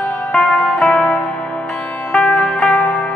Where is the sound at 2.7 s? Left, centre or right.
Left.